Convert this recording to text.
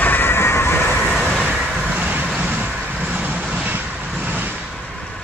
(no speech)